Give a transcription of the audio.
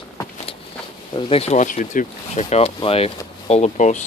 Thanks for watching YouTube. Check out my older posts.